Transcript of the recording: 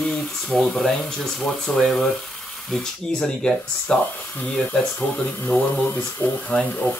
Small branches whatsoever, which easily get stuck here. That's totally normal with all kind of